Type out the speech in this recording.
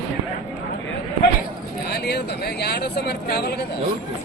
లేదు కదా, ఏడొస్తా మరి రావాలి కదా.